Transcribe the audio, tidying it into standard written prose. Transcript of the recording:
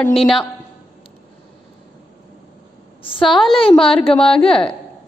பண்ணினா. சாலை மார்க்கமாக.